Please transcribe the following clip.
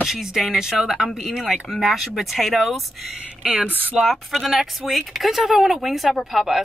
Cheese Danish. Know that I'm be eating like mashed potatoes and slop for the next week. Couldn't tell if I want a Wingstop or Popeyes.